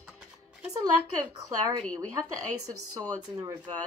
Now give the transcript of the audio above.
There's a lack of clarity. We have the Ace of Swords in the reverse.